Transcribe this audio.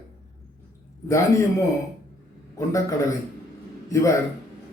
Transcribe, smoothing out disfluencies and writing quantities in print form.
தானியமோ கொண்டக்கடலை. இவர்.